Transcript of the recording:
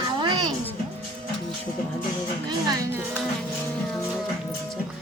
শুধু আলু ভাজা খাওয়া কিচ্ছু ছিল না, ডিম ভাজা, আলু ভাজা।